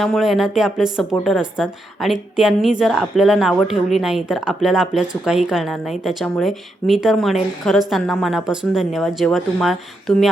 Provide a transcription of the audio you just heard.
त्यामुळे ना ते आपले सपोर्टर असतात आणि त्यांनी जर आपल्याला नावं ठेवली नाही तर आपल्याला आपल्या चुकाही कळणार नाही. त्याच्यामुळे मी तर म्हणेल खरंच त्यांना मनापासून धन्यवाद. जेव्हा तुम्ही.